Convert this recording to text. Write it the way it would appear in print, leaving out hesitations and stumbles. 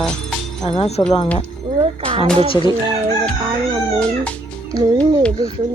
அதான் சொல்லுவாங்க அந்த செடி. பாருங்க, முள் முள்.